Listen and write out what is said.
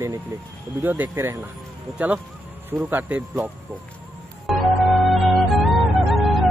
लेने के लिए। तो वीडियो देखते रहना। तो चलो शुरू करते हैं ब्लॉग को।